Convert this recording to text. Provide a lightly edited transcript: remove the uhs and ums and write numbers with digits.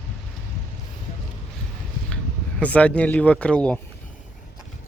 Заднє ліве крило.